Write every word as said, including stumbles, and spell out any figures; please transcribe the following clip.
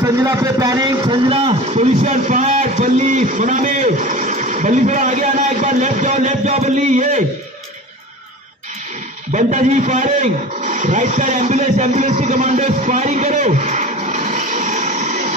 संजना पे panning, Sanjana position fire, बल्ली बनामे, बल्ली थोड़ा आगे आना एक बार, लेफ्ट जाओ लेफ्ट जाओ बल्ली, ये बंता जी फायरिंग, राइट पर एम्बुलेंस, एम्बुलेंस के कमांडर्स फायरिंग करो।